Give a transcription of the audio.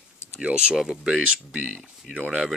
You also have a base B. You don't have